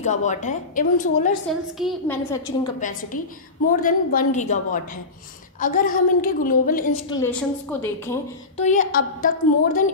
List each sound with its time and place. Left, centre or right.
0.0 s a woman's voice: centre
1.5 s a woman's voice: centre
2.8 s a woman's voice: left
7.1 s a woman's voice: centre
8.5 s a woman's voice: centre